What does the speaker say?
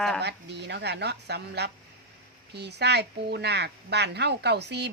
สวัสดีเนาะค่ะเนาะสำหรับ พี่ชายปูนาคบ้านเฮา94